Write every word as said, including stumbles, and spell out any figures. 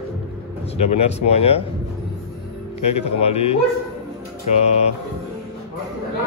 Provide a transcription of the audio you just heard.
Sudah benar semuanya. Oke, kita kembali ke.